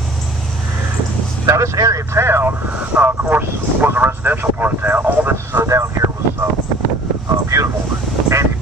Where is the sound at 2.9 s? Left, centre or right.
Right.